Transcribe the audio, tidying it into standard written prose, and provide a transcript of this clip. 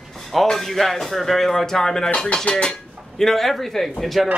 All of you guys for a very long time, and I appreciate, you know, everything in general.